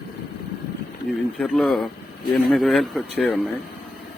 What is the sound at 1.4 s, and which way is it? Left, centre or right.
Speech, centre.